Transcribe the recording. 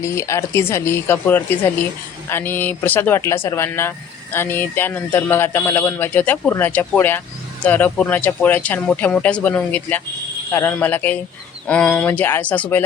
आरती झाली, कापूर आरती झाली आणि प्रसाद वाटला सर्वांना. आणि त्यानंतर मग आता मला बनवायच्या होत्या पुरणाच्या पोळ्या. तर पुरणाच्या पोळ्या छान मोठ्या मोठ्याच बनवून घेतल्या, कारण मला काही म्हणजे सासूबाईला.